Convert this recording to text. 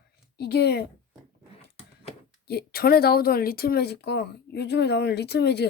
이게 전에 나오던 리틀 매직과 요즘에 나오는 리틀 매직.